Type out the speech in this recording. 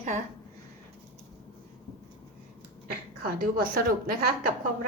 คะ ขอดูบทสรุปนะคะกับความ